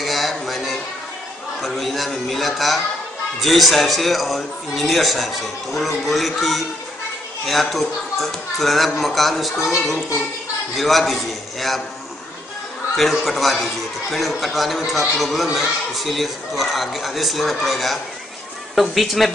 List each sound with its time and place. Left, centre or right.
0.0 s music: centre
1.6 s a man's voice: centre
12.9 s speech: centre